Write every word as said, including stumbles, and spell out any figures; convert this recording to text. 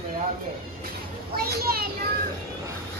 वही ले लो।